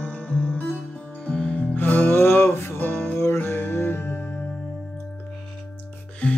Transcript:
Falling.